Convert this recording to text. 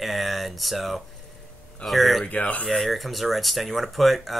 And so... Oh, here we go. Yeah, here comes the redstone. You want to put